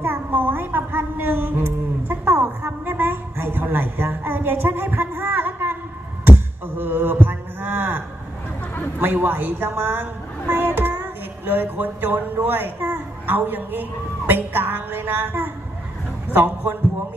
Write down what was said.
จากหมอให้มา1,000ฉันต่อคำได้ไหม ให้เท่าไหร่จ๊ะ เออเดี๋ยวฉันให้1,500แล้วกัน เออ1,500ไม่ไหวซะมั้ง ไม่อะจ๊ะ เด็กเลยคนจนด้วย จ้ะ เอาอย่างนี้เป็นกลางเลยนะ จ้ะ สองคนผัว